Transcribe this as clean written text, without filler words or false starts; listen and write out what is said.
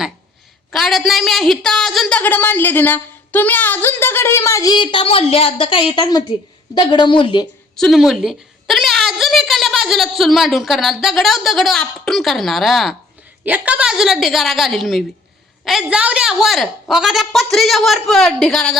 नाही, काढत नाही. मी हिथं अजून दगड मांडले ती ना तुम्ही, अजून दगड ही माझी इटा मोडल्या, काय इटाच म्हणते, दगड मोडले, चूल मोडले, तर मी अजून एकाल्या बाजूला चूल मांडून करणार, दगडाव दगड आपटून करणार हा. एका बाजूला ढिगारा घालील मी बी. ए जाऊ द्या वर, बघा त्या पत्रीच्या वर ढिगारा.